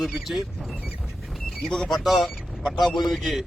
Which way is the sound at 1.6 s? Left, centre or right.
Centre.